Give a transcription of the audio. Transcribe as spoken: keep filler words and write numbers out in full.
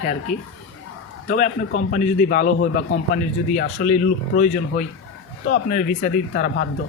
আর কি। তবে আপনার কোম্পানি যদি ভালো হয় বা কোম্পানির যদি আসলে লোক প্রয়োজন হয়, তো আপনার ভিসা দিতে তারা বাধ্য।